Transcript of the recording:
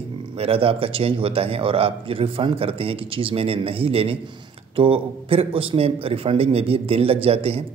इरादा आपका चेंज होता है और आप रिफ़ंड करते हैं कि चीज़ मैंने नहीं लेनी, तो फिर उसमें रिफ़ंडिंग में भी दिन लग जाते हैं।